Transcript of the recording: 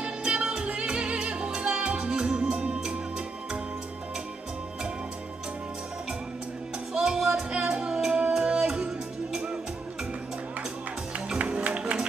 Never live without you. For whatever you do, I never.